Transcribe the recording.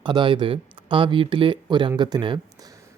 അതായത് ആ വീട്ടിലെ ഒരംഗത്തിന്.